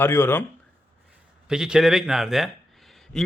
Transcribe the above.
Arıyorum. Peki kelebek nerede?